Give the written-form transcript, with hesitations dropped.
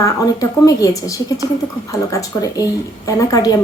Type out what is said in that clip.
অনেকটা কমে গিয়েছে, সেক্ষেত্রে কিন্তু খুব ভালো কাজ করে এই অ্যানাকার্ডিয়াম।